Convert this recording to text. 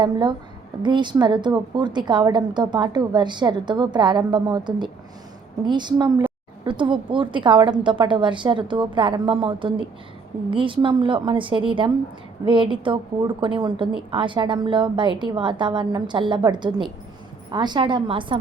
గ్రీష్మ ఋతువు పూర్తి కావడంతో పాటు వర్ష ఋతువు ప్రారంభమవుతుంది. గ్రీష్మంలో ఋతువు పూర్తి కావడంతో పాటు వర్ష ఋతువు ప్రారంభమవుతుంది. గ్రీష్మంలో మన శరీరం వేడితో కూడుకొని ఉంటుంది. ఆషాఢంలో బయటి వాతావరణం చల్లబడుతుంది. ఆషాఢ మాసం.